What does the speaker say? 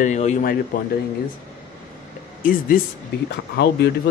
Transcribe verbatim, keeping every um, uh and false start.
Or you might be pondering is, is this be- how beautiful